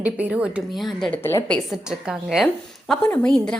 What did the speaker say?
ரெண்டு பேரும் ஒற்றுமையாக அந்த இடத்துல பேசிட்டு இருக்காங்க. அப்போ நம்ம இந்திரா